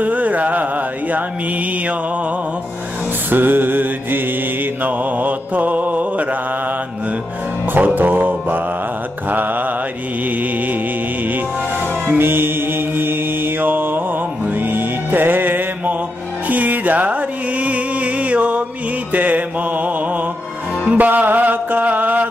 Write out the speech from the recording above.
暗闇よ、筋の通らぬことばかり。右を向いても左を見てもバカ。